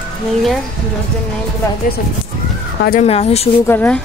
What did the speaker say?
नहीं है, जो उस दिन नहीं बुलाए थे सब। आज हम यहाँ से शुरू कर रहे हैं।